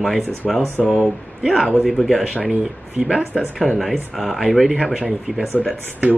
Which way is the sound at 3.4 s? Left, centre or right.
Centre.